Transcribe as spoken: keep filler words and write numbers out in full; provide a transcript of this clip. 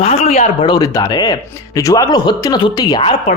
ನಿಜವಾಗ್ಲೂ ಯಾರು ಬಡವರಿದ್ದಾರೆ, ನಿಜವಾಗ್ಲೂ ಹೊತ್ತಿನ ತುತ್ತಿಗೆ ಯಾರು.